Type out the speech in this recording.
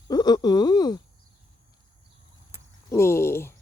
นี่